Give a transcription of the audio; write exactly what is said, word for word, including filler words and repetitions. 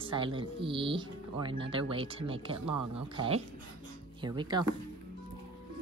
Silent E, or another way to make it long, okay? Here we go.